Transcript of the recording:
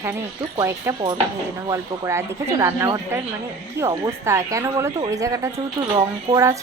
এখানে একটু কয়েকটা পরোটা ভেজে নেবো অল্প করে। আর দেখেছো রান্নাঘরটার মানে কি অবস্থা, কেন বলো তো, ওই জায়গাটা যেহেতু রং করা।